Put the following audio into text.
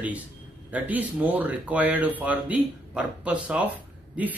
That is more required for the purpose of the